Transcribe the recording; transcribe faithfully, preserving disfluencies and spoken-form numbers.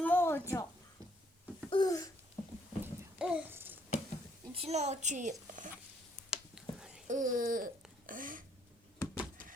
Olacağım. İçini açayım. Iı.